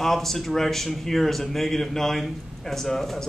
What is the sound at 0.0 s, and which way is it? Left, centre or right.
A man's voice, centre.